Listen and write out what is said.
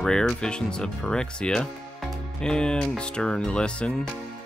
Rare Visions of Phyrexia, and Stern Lesson.